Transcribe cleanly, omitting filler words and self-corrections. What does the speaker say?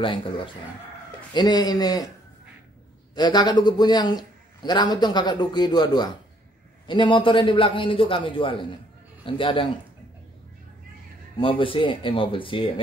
Yang keluar saya. Ini kakak Duki punya yang geram itu yang kakak Duki dua-dua. Ini motor yang di belakang ini juga kami jual ini. Nanti ada yang mau besi.